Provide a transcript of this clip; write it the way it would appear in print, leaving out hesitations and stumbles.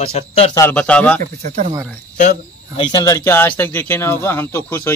75 साल बतावा। 75 हमारा है। तब ऐसा लड़का आज तक देखे ना होगा, हम तो खुश हो।